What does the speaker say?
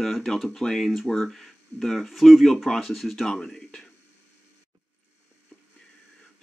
Delta plains where the fluvial processes dominate.